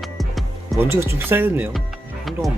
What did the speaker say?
먼지가 좀 쌓였네요. 한동안.